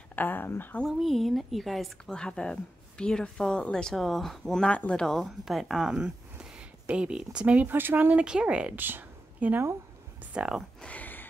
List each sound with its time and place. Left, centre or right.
0.1 s a sound: left
0.5 s a woman's voice: left
0.8 s a woman's voice: centre
2.0 s a woman's voice: centre
4.6 s speech: centre
5.2 s a woman's voice: centre
7.6 s speech: right
8.2 s speech: centre
8.7 s a sound: right
10.3 s speech: centre
10.9 s a sound: left